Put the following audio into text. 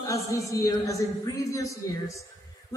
As this year, as in previous years,